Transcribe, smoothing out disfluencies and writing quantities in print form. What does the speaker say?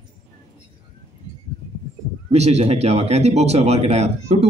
විශේෂ හැකියාවක් ඇති බොක්සර් වර්ගයට අයත්.